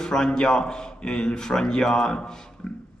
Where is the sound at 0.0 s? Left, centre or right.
Centre.